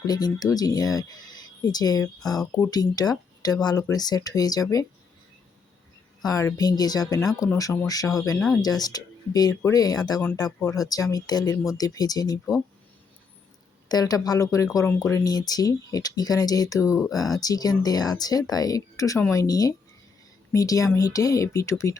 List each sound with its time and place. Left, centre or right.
0.1 s speech: centre
6.2 s speech: centre
13.8 s speech: centre